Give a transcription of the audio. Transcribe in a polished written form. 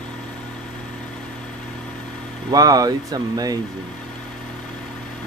Wow, it's amazing.